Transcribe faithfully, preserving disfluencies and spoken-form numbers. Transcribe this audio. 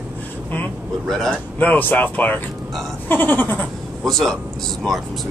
Hmm? What, Red Eye? No, South Park. Uh, what's up? This is Mark from